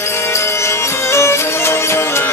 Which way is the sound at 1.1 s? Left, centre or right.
Left.